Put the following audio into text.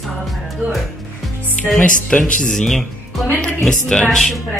Fala parador? Estante. Uma estantezinha. Comenta aqui Uma estante. Embaixo pra